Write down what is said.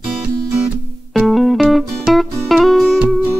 (no speech)